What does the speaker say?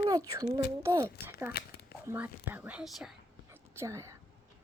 줬는데 제가 고맙다고 했어요.